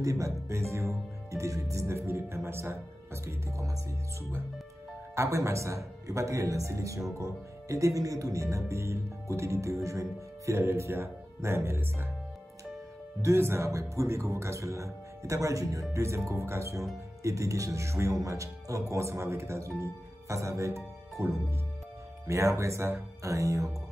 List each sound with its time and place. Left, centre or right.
0.0 s speech: right
5.1 s speech: right
13.2 s speech: right